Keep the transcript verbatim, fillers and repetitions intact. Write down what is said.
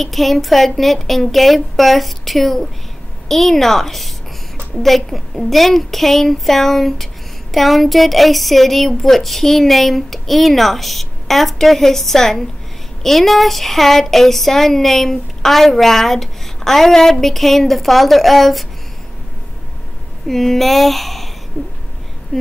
Became pregnant and gave birth to Enosh. The, then Cain found, founded a city which he named Enosh after his son. Enosh had a son named Irad. Irad became the father of Meh.